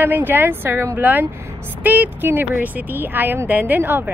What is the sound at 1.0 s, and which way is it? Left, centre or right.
A woman's voice, right.